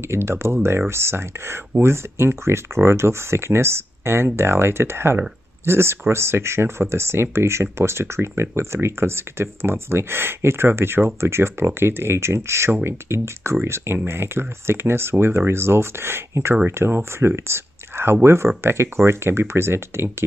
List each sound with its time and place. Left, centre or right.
0.1 s speech: right